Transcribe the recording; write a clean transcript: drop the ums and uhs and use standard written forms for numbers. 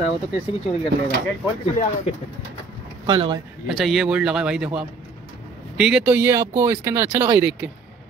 वो तो कैसे भी चोरी कर लेगा। कहाँ लगा है? अच्छा ये बोर्ड लगा है भाई, देखो आप। ठीक है, तो ये आपको इसके अंदर अच्छा लगा ये देख के?